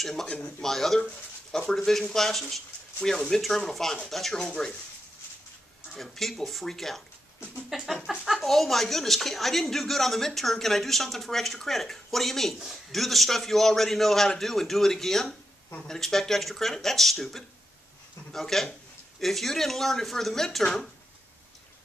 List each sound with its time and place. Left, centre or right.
0.0 s speech: centre
0.3 s speech: centre
0.7 s speech: centre
5.9 s speech: centre